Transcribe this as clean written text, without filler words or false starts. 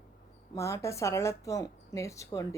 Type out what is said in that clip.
మాట సరళత్వం నేర్చుకోండి.